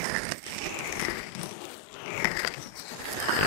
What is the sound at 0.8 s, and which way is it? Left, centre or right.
Biting, left.